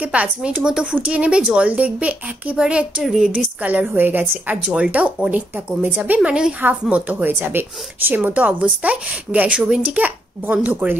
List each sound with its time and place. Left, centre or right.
0.0 s a woman's voice: right
3.0 s speech: centre
3.3 s a woman's voice: right
3.9 s a woman's voice: right; by 5.8 s centre
5.8 s a woman's voice: right
8.3 s a woman's voice: right
9.8 s a woman's voice: right